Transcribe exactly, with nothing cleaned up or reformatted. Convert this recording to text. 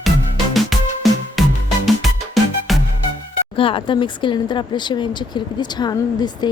बघा, आता मिक्स केल्यानंतर आपल्या शेवयांची खीर किती छान दिसते.